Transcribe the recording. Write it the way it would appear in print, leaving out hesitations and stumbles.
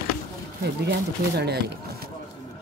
그래, 미리한테 구해달라 해야 되겠다.